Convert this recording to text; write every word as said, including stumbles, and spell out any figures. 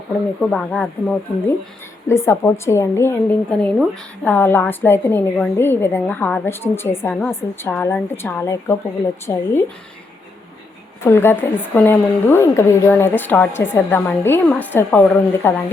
అప్పుడు మీకు బాగా అర్థమవుతుంది. ప్లీజ్ సపోర్ట్ చేయండి. అండ్ ఇంకా నేను లాస్ట్లో అయితే నేను ఇగోండి ఈ విధంగా హార్వెస్టింగ్ చేశాను. అసలు చాలా అంటే చాలా ఎక్కువ పువ్వులు వచ్చాయి. ఫుల్గా తెలుసుకునే ముందు ఇంకా వీడియోని అయితే స్టార్ట్ చేసేద్దామండి. మస్టర్డ్ పౌడర్ ఉంది కదండి.